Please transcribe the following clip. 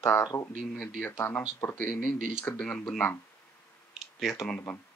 Taruh di media tanam seperti ini, diikat dengan benang. Lihat teman-teman.